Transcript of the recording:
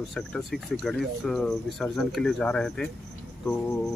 Sector 6 से गणेश विसर्जन के लिए जा रहे थे, तो।